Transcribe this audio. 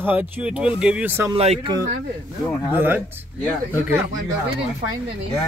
Hurt you, it will give you some like We don't have it. No. We don't have blood. it. Yeah. You got one, but we didn't find any. Yeah.